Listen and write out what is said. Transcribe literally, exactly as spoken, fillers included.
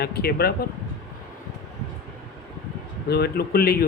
નાખીએ, બરાબર. જો એટલું ખુલી ગયું.